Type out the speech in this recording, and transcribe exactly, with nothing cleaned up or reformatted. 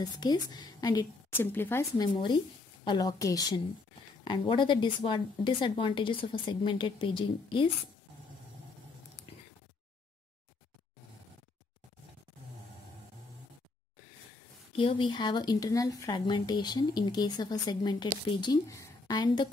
This case, and it simplifies memory allocation. And what are the disadvantages of a segmented paging is, here we have an internal fragmentation in case of a segmented paging, and the